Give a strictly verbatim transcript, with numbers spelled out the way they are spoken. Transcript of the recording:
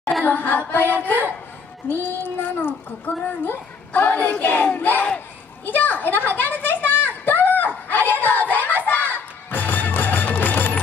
の葉っぱ役、みんなの心におるけんね。以上、エロハガールズでした。どうもありがとうございました。